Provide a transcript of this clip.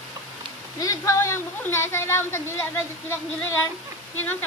Dili ko ang bukog na sa ilawom sa dila ba sa dila dila. Yan sa.